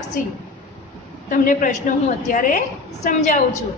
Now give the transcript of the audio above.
તમને પ્રશ્નો હું અત્યારે સમજાવું છું.